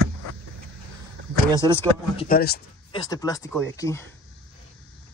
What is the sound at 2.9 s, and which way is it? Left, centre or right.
Speech, centre.